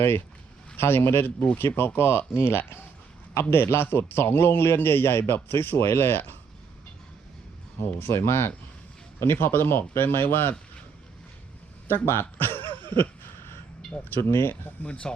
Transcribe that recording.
ย ถ้ายังไม่ได้ดูคลิปเขาก็นี่แหละ อัปเดตล่าสุด2โรงเรือนใหญ่ ๆ แบบสวยๆเลยอ่ะ โหสวยมาก ตอนนี้พอจะบอกได้ไหมว่า จักบาท ชุดนี้ 62,000